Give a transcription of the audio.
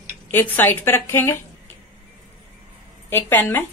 एक साइड पे रखेंगे। एक पैन में।